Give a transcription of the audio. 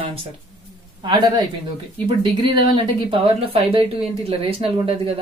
Answer. Order అయిపోయింది. Okay, ఇప్పుడు degree level అంటే ఈ పవర్ లో 5/2 ఏంటి, ఇట్లా రేషనల్ ఉంటుంది కదా.